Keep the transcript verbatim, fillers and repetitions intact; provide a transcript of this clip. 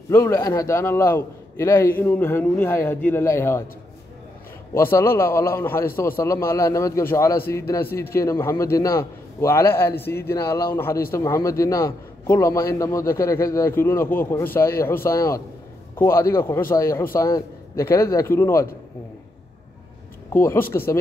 Lowlaa an hadaana Allaahu, Ilaahay inuuna hanuunihayo haddii lala-yahawaat. Wasala Allahu, Allah u naxariisto, wasalama, Allah nabadgelsho, calaa sayidinaa, sayidkeena Muxamedina ah, wa calaa aali sayidinaa, Allah u naxariisto, Muxamedina ah, kulamaa indhamo dakaraka daakiruuna, kuwa ku xusaaya ee xusaayaan waad, kuwa adiga ku xusaaya ee xusaayaan, dakara daakiruuna waad, kuwa xuska.